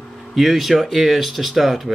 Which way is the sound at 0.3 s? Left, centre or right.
Centre.